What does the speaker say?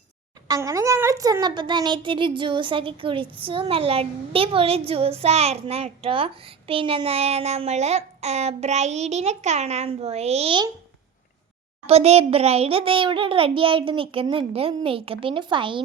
അങ്ങനെ ഞങ്ങൾ ചെന്നപ്പോൾ തന്നെ ഇത്തിരി ജ്യൂസൊക്കെ കുടിച്ചു. നല്ല അടിപൊളി ജ്യൂസായിരുന്നു കേട്ടോ. പിന്നെ നമ്മൾ ബ്രൈഡിനെ കാണാൻ പോയി. അപ്പോൾ ദേ ബ്രൈഡ് ദേ ഇവിടെ റെഡി ആയിട്ട് നിൽക്കുന്നുണ്ട്. മേക്കപ്പിന് ഫൈൻ.